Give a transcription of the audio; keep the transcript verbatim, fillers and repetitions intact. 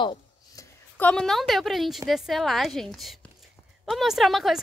Como não deu pra gente descer lá, gente, vou mostrar uma coisa.